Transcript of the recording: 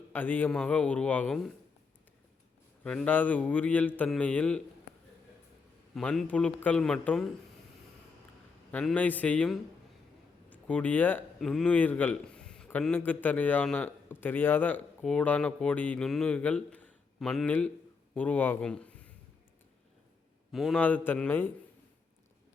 அதிகமாக உருவாகும். ரெண்டாவது உயிரியல் தன்மையில் மண்புழுக்கள் மற்றும் நன்மை செய்யும் கூடிய நுண்ணுயிர்கள், கண்ணுக்கு தெரியாத கோடான கோடி நுண்ணுயிர்கள் மண்ணில் உருவாகும். மூணாவது தன்மை.